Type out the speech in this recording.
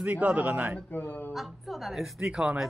SD カードがない。あ、そうだね。 SD 買わない。